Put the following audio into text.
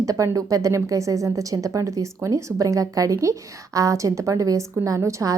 చింతపండు పెద్ద నిమ్మకాయ సైజ్ అంత చింతపండు తీసుకొని శుభ్రంగా కడిగి ఆ చింతపండు వేసుకున్నాను. చారు.